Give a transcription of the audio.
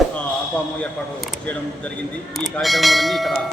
అల్పాము ఏర్పాటు చేయడం జరిగింది. ఈ కార్యక్రమాలన్నీ ఇక్కడ.